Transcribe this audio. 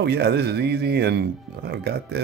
Oh yeah, this is easy and I've got this.